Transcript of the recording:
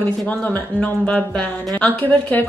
Quindi secondo me non va bene, anche perché